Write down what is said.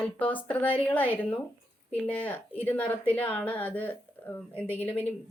അല്പവസ്ത്രധാരികളായിരുന്നു. പിന്നെ ഇരുനിറത്തിലാണ് അത്. എന്തെങ്കിലും ഇനി.